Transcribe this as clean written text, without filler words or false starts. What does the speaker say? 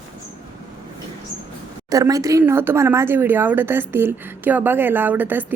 तर मैत्रिणींनो, तुम्हाला माझे व्हिडिओ आवडत असतील किंवा बघायला आवडत असतील.